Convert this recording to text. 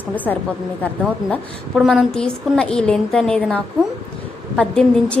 సరిపోతుంది. మీకు అర్థమవుతుందా? ఇప్పుడు మనం తీసుకున్న ఈ లెంత్ అనేది నాకు 18 ఇంచీలు.